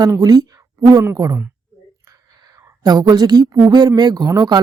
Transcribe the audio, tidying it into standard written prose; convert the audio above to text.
স্থানগুলি পূরণ করো। দেখো বলছে কি, পূবের মেঘ ঘন কালো।